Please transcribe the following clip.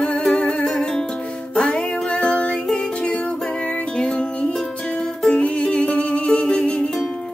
I will lead you where you need to be.